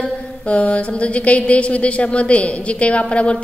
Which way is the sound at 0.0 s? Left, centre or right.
Left.